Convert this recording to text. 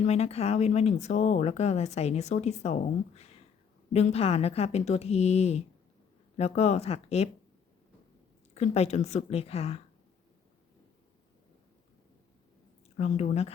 ไว้นะคะ เว้นไว้1โซ่ แล้วก็ใส่ในโซ่ที่2ดึงผ่านแล้วค่ะเป็นตัว T แล้วก็ถัก F ขึ้นไปจนสุดเลยค่ะ ลองดูนะคะ